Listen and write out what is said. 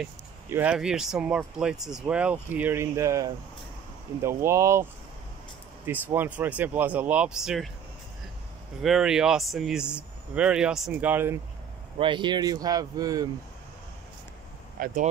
You have here some more plates as well here in the wall. This one, for example, has a lobster. Very awesome, is very awesome garden. Right here you have a dog.